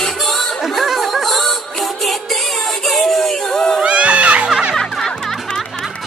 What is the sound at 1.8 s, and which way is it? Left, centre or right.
Music, centre.